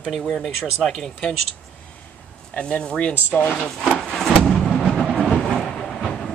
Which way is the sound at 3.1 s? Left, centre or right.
Left.